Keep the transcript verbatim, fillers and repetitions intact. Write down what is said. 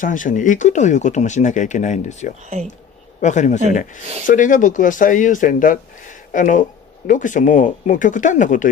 さん所に行くということもしなきゃいけないんですよ。はい。わかりますよね。はい。それが僕は最優先だ。あの、読書も、もう極端なこと。